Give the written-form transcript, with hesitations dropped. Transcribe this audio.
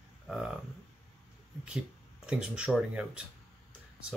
Keep things from shorting out. So.